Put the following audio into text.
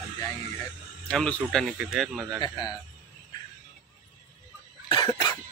हम जाएंगे घर। हम लोग सूटा नहीं पीते यार, मजाक है।